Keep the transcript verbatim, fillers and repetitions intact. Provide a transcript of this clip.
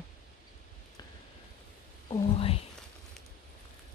โอ้ย